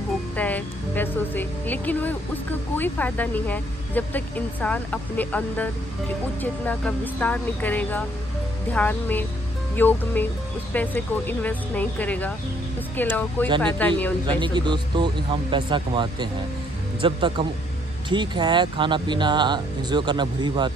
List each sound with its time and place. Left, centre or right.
0.4 s speech: centre
14.2 s speech: centre